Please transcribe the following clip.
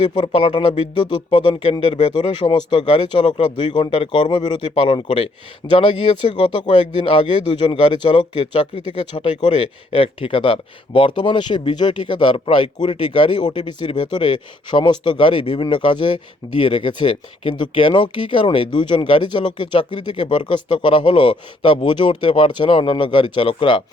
উদয়পুর পালাটানা বিদ্যুৎ উৎপাদন কেন্দ্রের ভেতরে সমস্ত গাড়ি চালকরা 2 ঘন্টার কর্মবিরতি পালন করে। জানা গিয়েছে, গত কয়েকদিন আগে দুজন গাড়ি চালককে চাকরি থেকে ছাঁটাই করে এক ঠিকাদার। বর্তমানে সেই বিজয় ঠিকাদার প্রায় 20টি গাড়ি ওটিপিসির ভেতরে সমস্ত গাড়ি বিভিন্ন কাজে দিয়ে রেখেছে। কিন্তু কেন, কী কারণে দুইজন গাড়ি চালককে চাকরি থেকে বরখাস্ত করা হলো তা বুঝে উঠতে পারছে না অন্যান্য গাড়ি চালকরা।